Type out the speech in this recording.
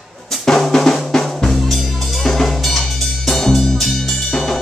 (no speech)